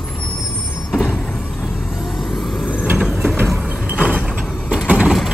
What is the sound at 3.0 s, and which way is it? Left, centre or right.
Vehicle, centre.